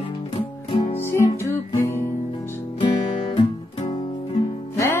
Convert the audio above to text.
seem to beat.